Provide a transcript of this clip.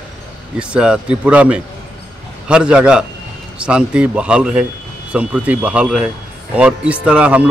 इस त्रिपुरा में हर जगह शांति बहाल रहे, संप्रति बहाल रहे और इस तरह हम।